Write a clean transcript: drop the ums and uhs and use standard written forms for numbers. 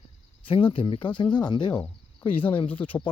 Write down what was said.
생산 됩니까? 생산 안 돼요. 그 이산화염소도.